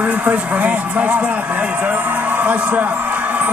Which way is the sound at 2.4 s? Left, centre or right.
Right.